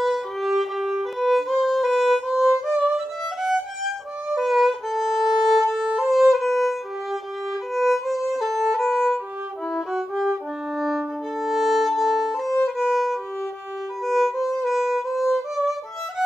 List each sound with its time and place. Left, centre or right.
0.0 s violin: centre
2.7 s violin: centre
4.3 s music: centre
14.0 s violin: centre
14.4 s music: centre